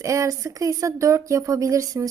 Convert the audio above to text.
Eğer sıkıysa 4 yapabilirsiniz.